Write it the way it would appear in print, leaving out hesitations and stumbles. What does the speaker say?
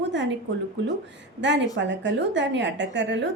దాని కొలుకులు, దాని పలకలు, దాని అడ్డకర్రలు.